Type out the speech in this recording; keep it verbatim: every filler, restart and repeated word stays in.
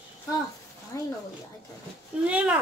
Oh, finally, I can. Nima.